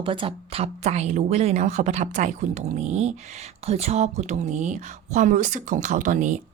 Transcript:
ประทับใจรู้ไว้เลยนะว่าเขาประทับใจคุณตรงนี้ เขาชอบคุณตรงนี้ ความรู้สึกของเขาตอนนี้